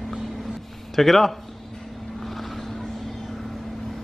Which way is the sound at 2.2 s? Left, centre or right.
Centre.